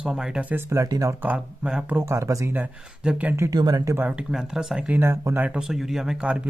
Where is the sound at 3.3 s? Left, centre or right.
Right.